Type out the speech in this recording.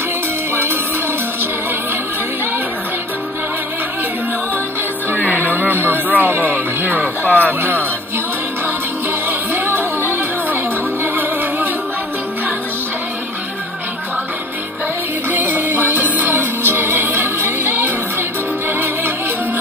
Why the sudden change? 3 November Bravo 059. You ain't running game. Say my name. You acting kinda shady, ain't calling me baby. Why the sudden change? Say my name.